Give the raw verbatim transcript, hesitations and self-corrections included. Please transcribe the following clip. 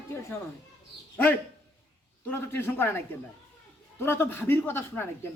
Tension হয়। এই, তোরা তো টেনশন করা নাই কেন? তোরা তো ভাবির কথা শোনা নাই কেন?